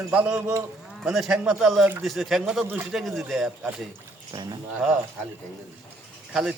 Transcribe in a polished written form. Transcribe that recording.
ভালো হইব, মানে ঠ্যাং মাথা দিছে, ঠ্যাং মাথা 200 টাকা কেজি দেয় আটে। তাই না? হ্যাঁ, খালি।